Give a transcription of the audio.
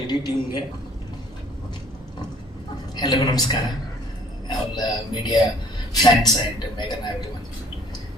ಇಡೀ ಟೀಮ್ಗೆ. ಎಲ್ರಿಗೂ ನಮಸ್ಕಾರ. All media friends and ಮೇಘನಾ, everyone.